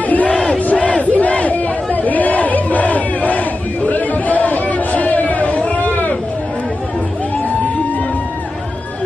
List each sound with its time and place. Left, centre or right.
0.0 s crowd: left
0.6 s battle cry: left